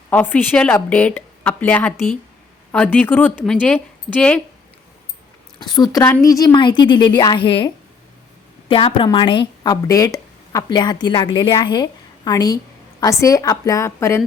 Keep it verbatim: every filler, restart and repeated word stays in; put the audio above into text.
Official update आपल्या हाती अधिकृत, म्हणजे जे सूत्रांनी जी माहिती दिलेली आहे त्याप्रमाणे अपडेट आपल्या हाती लागलेले आहे आणि असे आपल्यापर्यंत.